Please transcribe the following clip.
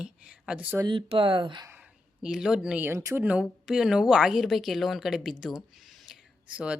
ಅದು ಸ್ವಲ್ಪ ಎಲ್ಲೋ ಒಂಚೂರು ನೋವು ನೋವು ಆಗಿರ್ಬೇಕು ಎಲ್ಲೋ ಒಂದು ಕಡೆ ಬಿದ್ದು. ಸೊ.